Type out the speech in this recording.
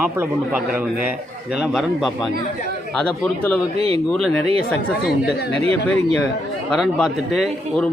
மாப்பிள்ளை பொண்ணு பார்க்குறவங்க இதெல்லாம் வரன் பார்ப்பாங்க. அதை பொறுத்தளவுக்கு எங்கள் ஊரில் நிறைய சக்ஸஸும் உண்டு. நிறைய பேர் இங்கே வரன் பார்த்துட்டு ஒரு